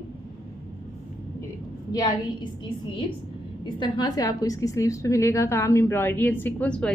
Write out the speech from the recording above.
ये देखो, ये आ गई इसकी स्लीव्स। इस तरह से आपको इसकी स्लीव्स पे मिलेगा काम, embroidery and sequence.